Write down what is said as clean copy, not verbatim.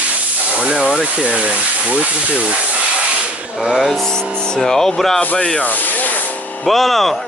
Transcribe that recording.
Olha a hora que é, velho. 8h38. Mas, ó o brabo aí, ó. Bom ou não?